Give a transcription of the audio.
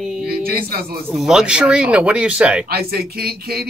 Jason doesn't listen. Luxury? No, what do you say? I say Katie.